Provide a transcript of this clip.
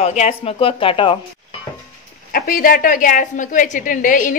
ഗ്യാസ്മക്ക് വെക്കാട്ടോ. അപ്പൊ ഇതാട്ടോ ഗ്യാസ്മക്ക് വെച്ചിട്ടുണ്ട്. ഇനി